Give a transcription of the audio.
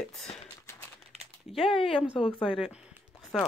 Yay, I'm so excited. So.